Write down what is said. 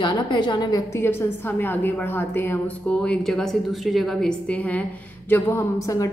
जाना पहचाना व्यक्ति जब संस्था में आगे बढ़ाते हैं, हम उसको एक जगह से दूसरी जगह भेजते हैं, जब वो हम संगठन।